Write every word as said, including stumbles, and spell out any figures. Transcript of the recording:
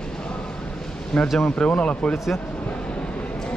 Mergem împreună la poliție?